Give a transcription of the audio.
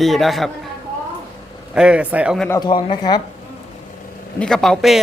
ดีนะครับ เออใส่เอาเงินเอาทองนะครับ นี่กระเป๋าเป้